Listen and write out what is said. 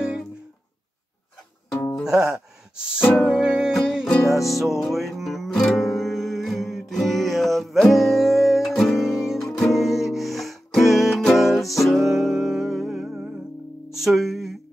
Sø, jeg så en mø, det er vel en begyndelse. Sø.